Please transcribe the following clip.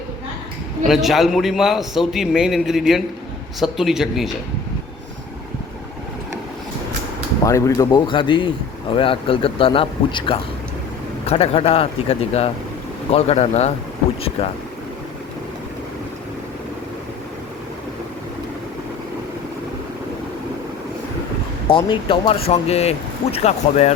અને ઝાલમુડીમાં સૌથી main ingredient સત્તુની ચટણી છે. પાણીપુરી તો બહુ ખાધી, હવે આ કલકત્તાના પૂચકા, ખાટા ખાટા તીખા તીખા કોલકાતાના પૂચકા. আমি তোমার সঙ্গে ফুচকা খাবেন।